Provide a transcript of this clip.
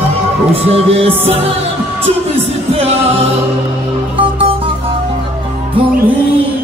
Už nevie sám, čo by si prial.